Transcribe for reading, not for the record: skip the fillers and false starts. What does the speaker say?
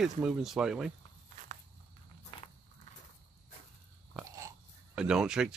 It's moving slightly. I don't shake.